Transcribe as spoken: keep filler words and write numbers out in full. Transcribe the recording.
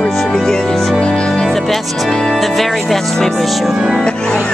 She begins. The best, the very best we wish you.